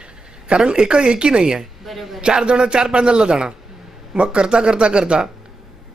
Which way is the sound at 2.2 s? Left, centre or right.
Right.